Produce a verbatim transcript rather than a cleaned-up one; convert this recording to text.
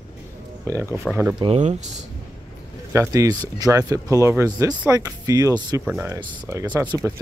But yeah, go for a hundred bucks. Got these dry fit pullovers. This like feels super nice. Like it's not super thick.